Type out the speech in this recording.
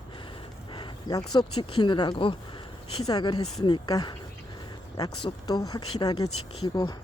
약속 지키느라고 시작을 했으니까 약속도 확실하게 지키고.